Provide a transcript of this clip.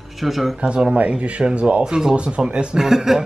Schön, schön. Kannst du auch nochmal irgendwie schön so aufstoßen vom Essen oder so.